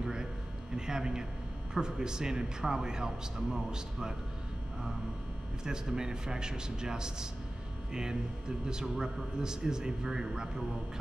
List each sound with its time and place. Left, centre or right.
0.0 s a sound: centre
1.7 s speech: centre
5.7 s speech: centre